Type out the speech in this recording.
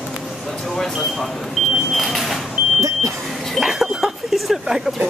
Let's go where it's less popular. He's in the back up.